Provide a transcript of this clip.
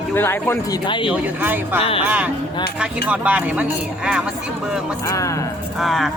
หลายๆคนที่ไทย อยู่ไทยฝากมา ถ้าคิดฮอดบ้านให้มานี่มาซิมเบิงมาซิม